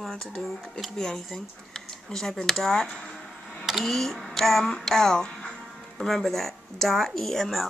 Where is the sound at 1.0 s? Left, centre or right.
Centre.